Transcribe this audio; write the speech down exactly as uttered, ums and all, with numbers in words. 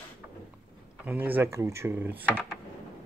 Они закручиваются.